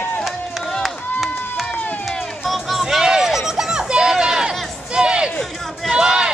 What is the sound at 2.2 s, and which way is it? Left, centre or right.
Run, centre.